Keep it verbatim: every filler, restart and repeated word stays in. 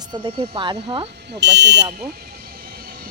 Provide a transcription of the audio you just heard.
রাস্তা দেখে পার হওয়া, ওপাশে যাব।